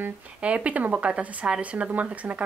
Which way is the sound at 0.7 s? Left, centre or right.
Right.